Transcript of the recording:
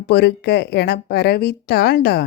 பொறுக்க எனப் பரவித் தாழ்ந்தான்.